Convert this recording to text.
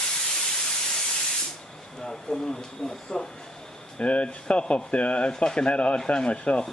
Come on, it's gonna suck. Yeah, it's tough up there. I fucking had a hard time myself.